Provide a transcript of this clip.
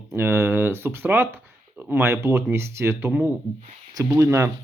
Субстрат має плотність, тому цибулина.